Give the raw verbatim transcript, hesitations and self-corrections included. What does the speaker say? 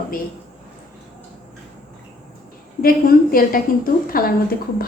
হবে। দেখুন, তেলটা কিন্তু থালার মধ্যে খুব।